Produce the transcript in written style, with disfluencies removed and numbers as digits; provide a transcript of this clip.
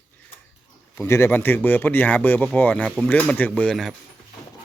ผมจะได้บันทึกเบอร์พอดีหาเบอร์พ่อนะครับผมลืมบันทึกเบอร์นะครับ